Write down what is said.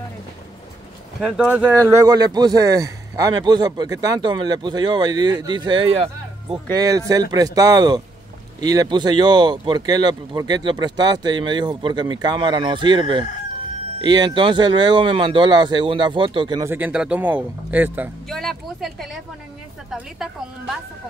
Entonces luego le puse, me puso, ¿qué tanto le puse yo? Y dice ella, busqué el cel prestado. Y le puse yo, ¿por qué te lo prestaste? Y me dijo, porque mi cámara no sirve. Y entonces luego me mandó la segunda foto, que no sé quién te la tomó, esta. Yo la puse el teléfono en esta tablita con un vaso con